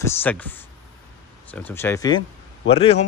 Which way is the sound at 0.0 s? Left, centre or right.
Centre.